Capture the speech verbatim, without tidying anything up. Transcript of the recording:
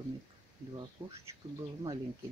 Два окошечка было, маленький.